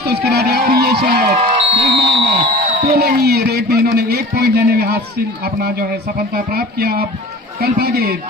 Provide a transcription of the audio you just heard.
खिलाड़ी और ये शायद देखना होगा, पहले ही रेड में इन्होंने एक पॉइंट लेने में हासिल अपना जो है सफलता प्राप्त किया। अब कल्पा के।